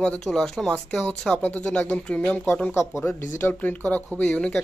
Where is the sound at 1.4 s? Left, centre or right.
Left.